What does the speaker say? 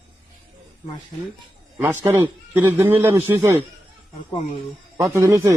মাসখানেক। মাসখানেক। 30 দিন মিলে বেশি হয়েছে? আর কম হইব। কতদিন হয়েছে?